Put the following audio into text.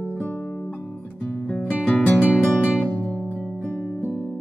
(no speech)